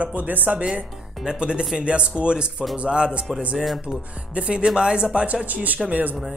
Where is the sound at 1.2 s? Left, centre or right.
Centre.